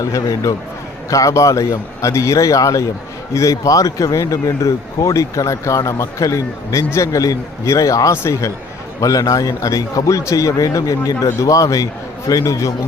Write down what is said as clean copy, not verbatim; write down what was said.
நல்க வேண்டும். கஅபாலயம் அது இறை ஆலயம், இதை பார்க்க வேண்டும் என்று கோடிக்கணக்கான மக்களின் நெஞ்சங்களின் இறை ஆசைகள். வல்ல நாயன் அதை கபூல் செய்ய வேண்டும் என்கின்ற துவாவை ஃப்ளைனுஜும்.